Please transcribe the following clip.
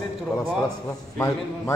خلاص خلاص خلاص. ما.